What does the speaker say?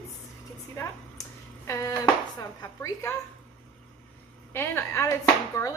You can see that. And some paprika. And I added some garlic.